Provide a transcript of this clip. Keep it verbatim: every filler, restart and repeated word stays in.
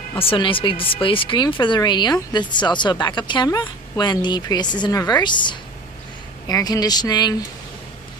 Also, nice big display screen for the radio. This is also a backup camera when the Prius is in reverse. Air conditioning.